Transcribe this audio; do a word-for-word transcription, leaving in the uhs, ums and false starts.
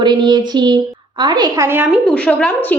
করে নিয়েছি। আর এখানে আমি দুশো গ্রাম।